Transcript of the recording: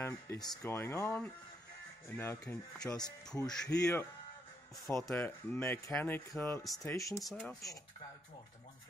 Is going on, and now I can just push here for the mechanical station search.